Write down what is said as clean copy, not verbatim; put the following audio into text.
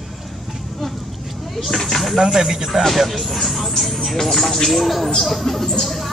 ដឹងតែវិជ្ជតាប្រាប់។ បានយើង។